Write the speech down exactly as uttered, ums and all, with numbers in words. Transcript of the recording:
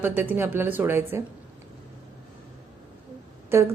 पद्धतीने आपल्याला सोडायचं आहे. तर.